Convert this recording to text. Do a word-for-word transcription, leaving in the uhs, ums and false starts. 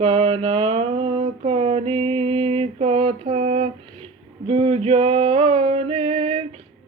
কানাকানি কথা দুজনের।